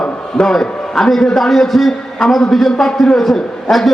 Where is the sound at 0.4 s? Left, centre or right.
Centre.